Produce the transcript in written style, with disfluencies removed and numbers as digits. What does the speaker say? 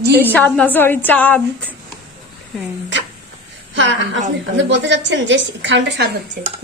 এই স্বাদ না, সরি চাঁদ। হ্যাঁ, আপনি বলতে চাচ্ছেন যে খানটা স্বাদ হচ্ছে।